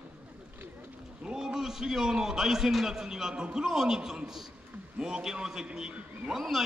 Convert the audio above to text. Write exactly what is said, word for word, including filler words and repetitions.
東部修行の大先達にはご苦労に存ず。儲けの席にご案内。